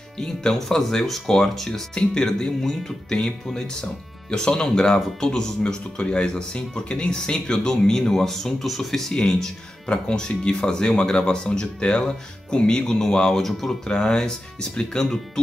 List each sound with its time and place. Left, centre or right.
0.2 s speech: left
0.6 s speech: centre